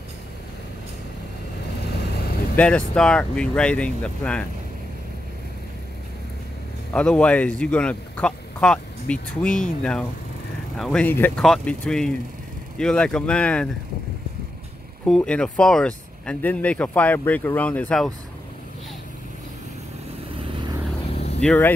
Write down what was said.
You better start rewriting the plan. Otherwise, you're going to be caught between now. And when you get caught between, you're like a man who in a forest and didn't make a fire break around his house. You're right.